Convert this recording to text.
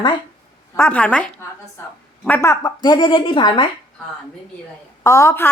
ไหม ป้าผ่านไหม พระก็สับ ไม่ป้า test test test นี่ผ่านไหม ผ่านไม่มีอะไรอ่ะ อ๋อผ่าน